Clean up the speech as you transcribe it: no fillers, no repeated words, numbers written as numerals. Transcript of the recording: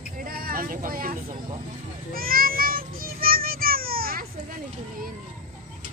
এটা। কিভাবে যাবো? আছে জানি তুমি।